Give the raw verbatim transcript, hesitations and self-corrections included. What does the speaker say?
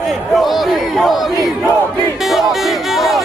Yogi, Yogi, Yogi, Yogi.